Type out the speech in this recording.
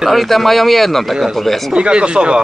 Oni tam mają jedną taką powiedzmy. Liga Kosowa.